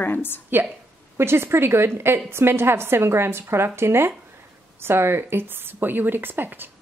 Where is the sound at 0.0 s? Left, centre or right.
Left.